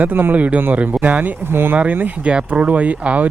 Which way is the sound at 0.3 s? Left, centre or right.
Right.